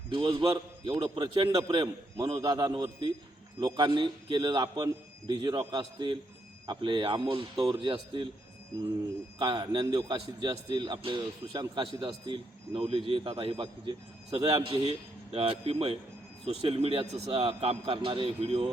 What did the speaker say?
दिवसभर एवढं प्रचंड प्रेम मनोजदादांवरती लोकांनी केलेलं. आपण डीजी रॉक असतील, आपले अमोल तौरजे असतील, ज्ञानदेव काशीद जे असतील, आपले सुशांत काशीद असतील, नवले जे आहेत, आता हे बाकीचे सगळे आमचे हे टीम आहे. सोशल मीडियाचं काम करणारे व्हिडिओ.